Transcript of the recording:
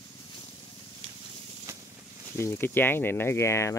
Như cái trái này nó ra.